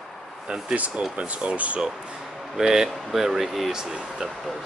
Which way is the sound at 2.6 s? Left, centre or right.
Centre.